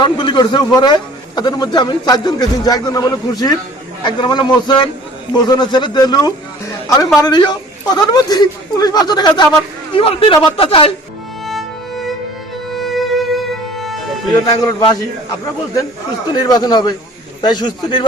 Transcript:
গুলি করছে উপরে, তাদের মধ্যে আমি চারজনকে চিনছি। একজন নাম হলো খুরশিদ, একজন নাম হলো মোসেন, মোসেনের ছেলে দেলু। আমি মাননীয় প্রধানমন্ত্রী, পুলিশ প্রশাসনের কাছে আমার জীবনের নিরাপত্তা চাই। প্রিয় নাঙ্গলবাসী, আপনারা বলছেন সুস্থ নির্বাচন হবে, তাই সুস্থ নির্বাচন।